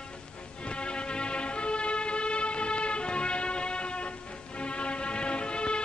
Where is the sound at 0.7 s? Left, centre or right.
Left.